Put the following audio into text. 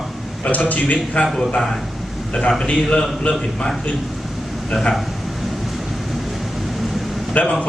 ประชดชีวิตฆ่าตัวตายนะครับอันนี้เริ่มเห็นมากขึ้น นะครับ และบางคน